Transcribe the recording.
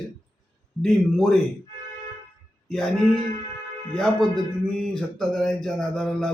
D More यांनी या पद्धतीने सत्ताधाऱ्यांच्या नादाला.